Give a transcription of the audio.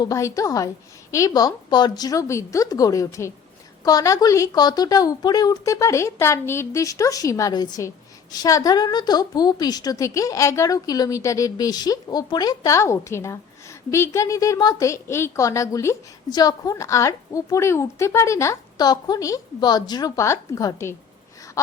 প্রবাহিত হয় এবং বজ্রবিদ্যুৎ গড়ে ওঠে। কণাগুলি কতটা উপরে উঠতে পারে তার নির্দিষ্ট সীমা রয়েছে। সাধারণত ভূপৃষ্ঠ থেকে 11 কিলোমিটারের বেশি ওপরে তা ওঠে না। বিজ্ঞানীদের মতে এই কণাগুলি যখন আর উপরে উঠতে পারে না, তখনই বজ্রপাত ঘটে।